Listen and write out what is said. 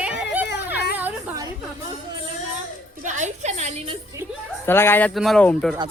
चला काय, तुम्हाला होम टूर.